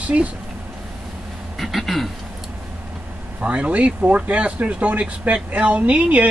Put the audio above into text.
Season. Finally, forecasters don't expect El Nino.